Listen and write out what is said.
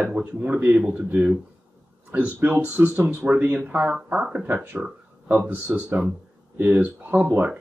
What you want to be able to do is build systems where the entire architecture of the system is public.